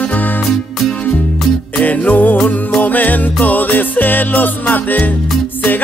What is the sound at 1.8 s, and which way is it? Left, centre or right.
Music, left.